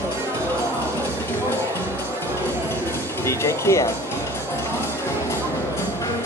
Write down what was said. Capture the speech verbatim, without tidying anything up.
D J Kian.